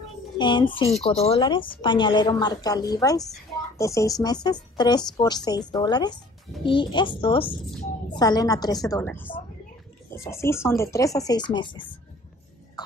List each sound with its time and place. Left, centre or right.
0.4 s a woman's voice: centre